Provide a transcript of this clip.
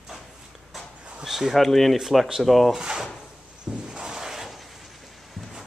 You see hardly any flex at all.